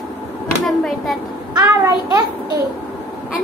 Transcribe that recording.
Remember that RISA. And